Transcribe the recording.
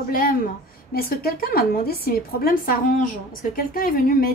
Problèmes. Mais est-ce que quelqu'un m'a demandé si mes problèmes s'arrangent? Est-ce que quelqu'un est venu m'aider?